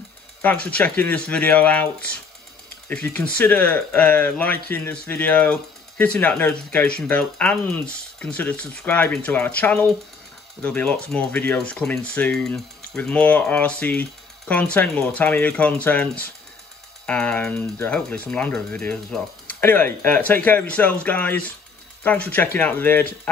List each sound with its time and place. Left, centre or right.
0.4 s speech: left
19.4 s speech: left